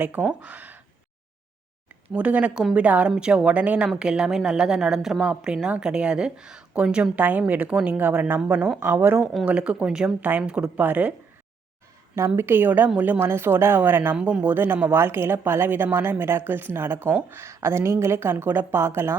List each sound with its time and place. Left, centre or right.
0.0 s speech: right
2.1 s a woman's voice: centre
9.4 s a woman's voice: centre
10.8 s speech: right
12.1 s speech: right
14.2 s a woman's voice: centre
14.4 s speech: right